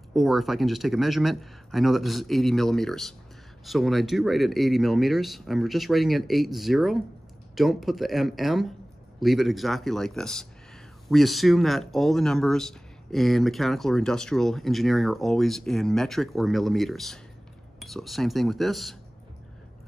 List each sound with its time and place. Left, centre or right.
0.1 s speech: centre